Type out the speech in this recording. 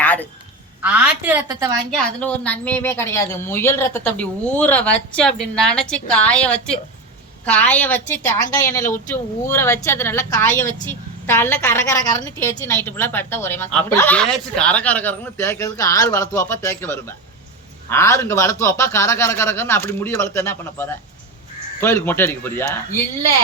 ஆடு. ஆட்டு ரத்தத்தை வாங்கி அதுல ஒரு நன்மையுமே கிடையாது. முயல் ரத்தத்தை அப்படி ஊற வச்சு அப்படி நினைச்சு காய வச்சு தேங்காய் எண்ணெயில விட்டு ஊற வச்சு அதை நல்லா காய வச்சு தலை கர கர கரன்னு தேய்ச்சி நைட்டு ஃபுல்லா படுத்தா ஒரே மாசம். அப்படி தேய்ச்சி கர கர கரன்னு தேய்க்கிறதுக்கு ஆறு வளர்த்துவாப்பா தேய்க்க வருவேன். ஆறு இங்க வளர்த்துவாப்பா கர கர கர கரன்னு அப்படி முடிய வளர்த்து என்ன பண்ண போற? கோயிலுக்கு மொட்டை அடிக்க போறியா? இல்ல.